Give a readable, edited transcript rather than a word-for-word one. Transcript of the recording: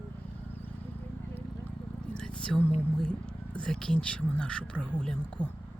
І на цьому ми закінчимо нашу прогулянку.